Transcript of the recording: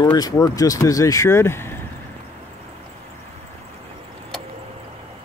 Doors work just as they should.